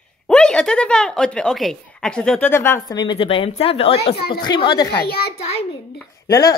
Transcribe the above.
וואי, אותו דבר. אוקיי, אז כשזה אותו דבר שמים את זה באמצע, ועוד פותחים עוד אחד. היה diamond. לא, לא.